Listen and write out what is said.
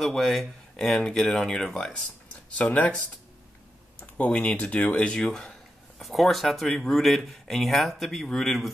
The way and get it on your device. So next, what we need to do is you, of course, have to be rooted, and you have to be rooted with